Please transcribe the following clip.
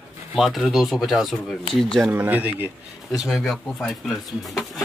मात्र 250 रुपए में। चीज जन्म। ये देखिए, इसमें भी आपको 5 कलर्स मिलेंगे।